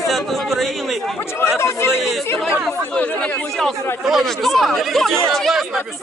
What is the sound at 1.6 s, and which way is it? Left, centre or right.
Speech, left.